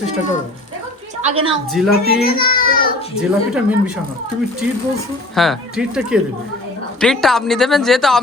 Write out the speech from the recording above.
চেষ্টা করো। আগে নাও। জিলাপিটা মেন বিষয় না, তুমি ট্রিট বলছো। হ্যাঁ। ট্রিটটা কে দেবে? ট্রিটটা আপনি দেবেন, যেহেতু।